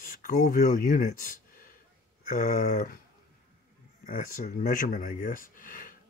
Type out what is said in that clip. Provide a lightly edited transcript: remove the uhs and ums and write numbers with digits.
Scoville units. That's a measurement, I guess.